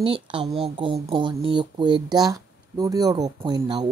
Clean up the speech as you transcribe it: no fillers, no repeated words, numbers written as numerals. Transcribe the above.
Ní àwọn gangan ní eku ẹ̀dá lórí ọ̀rọ̀ Queen Naomi.